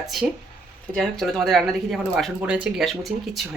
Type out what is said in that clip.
যাচ্ছি। তো যাই হোক, চলো তোমাদের রান্না দেখি। এখনো বাসন পড়ে আছে, গ্যাস মুছিনি, কিচ্ছু হয়।